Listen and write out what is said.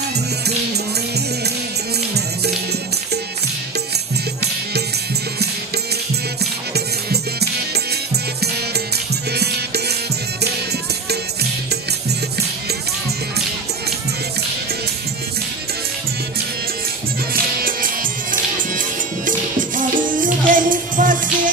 ހިތުންނޭ ގިނައީ. އަވީގެ ހިތްފަސޭ.